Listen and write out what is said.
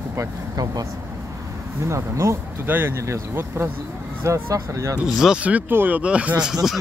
Покупать колбасы. Не надо, но туда я не лезу. Вот за сахар я... За святое, да? Да, за.